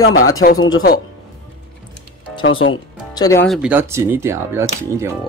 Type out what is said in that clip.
地方把它挑松之后，挑松，这个地方是比较紧一点啊，比较紧一点。我。